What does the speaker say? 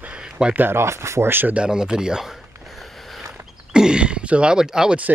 Wipe that off before I showed that on the video. So I would say